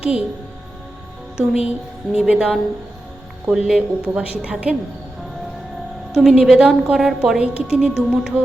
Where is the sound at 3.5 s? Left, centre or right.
Centre.